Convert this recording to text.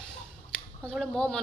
ମୁଁ ସବୁବେଳେ ମୋ ମନ।